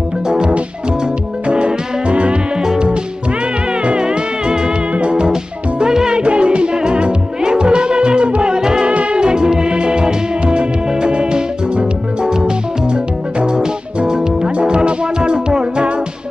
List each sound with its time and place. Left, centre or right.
0.3 s music: right
2.6 s music: centre